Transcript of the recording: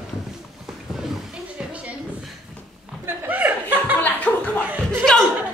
Introductions. We're like, come on, come on, let's go!